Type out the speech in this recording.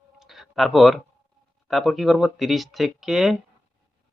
তারপর কি করব? 30 থেকে।